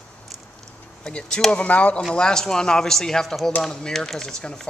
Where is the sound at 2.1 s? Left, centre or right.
Centre.